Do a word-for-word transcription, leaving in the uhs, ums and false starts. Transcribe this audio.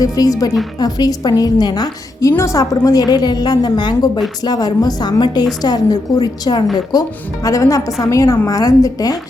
Freeze பண்ணி freeze பண்ணியிருந்தேன்னா இன்னும் சாப்பிடும்போது இடையில எல்லாம் அந்த மேங்கோ பைட்ஸ்லாம் வரும்போது செம்ம டேஸ்ட்டாக இருந்திருக்கும், ரிச்சாக இருந்திருக்கும். அதை வந்து அப்போ சமயம் நான் மறந்துட்டேன்.